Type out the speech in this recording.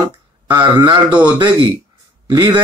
Arnaldo Otegi, líder.